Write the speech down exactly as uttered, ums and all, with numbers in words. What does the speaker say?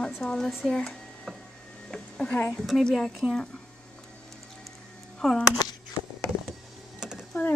What's all this here? Okay, maybe I can't. Hold on. Oh, there.